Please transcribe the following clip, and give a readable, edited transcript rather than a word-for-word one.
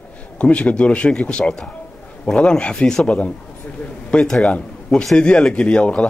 Komishinka doorashooyinkii ku socotaa. Warqadahan xafiiso badan bay tagaan, websaytyaa la geliyaa warqadaha.